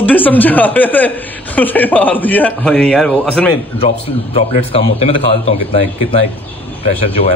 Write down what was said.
खुद ही समझा रहे थे, उन्हें मार दिया। नहीं यार, वो असल में ड्रॉपलेट्स कम होते हैं। मैं दिखा देता हूँ कितना एक प्रेशर जो है।